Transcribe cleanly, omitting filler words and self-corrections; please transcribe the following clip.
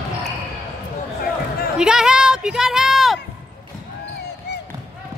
You got help! You got help!